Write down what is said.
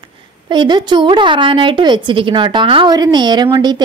ഇത് ചൂടാറാനായിട്ട് വെച്ചിരിക്കണം കേട്ടോ. ആ ഒരു നേരം കൊണ്ട് ഈ